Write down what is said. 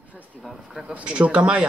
Pszczółka Maja.